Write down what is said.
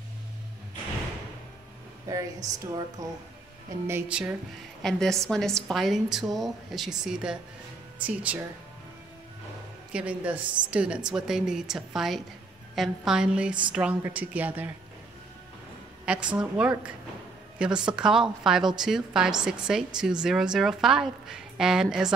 Very historical in nature. And this one is fighting tool, as you see the teacher giving the students what they need to fight. And finally, stronger together. Excellent work. Give us a call, 502-568-2005. And as